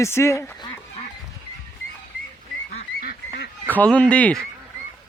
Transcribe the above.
Sesi kalın değil.